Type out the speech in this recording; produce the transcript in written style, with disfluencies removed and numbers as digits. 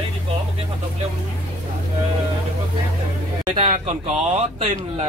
Đây thì có một cái hoạt động leo núi được cấp phép. Người ta còn có tên là.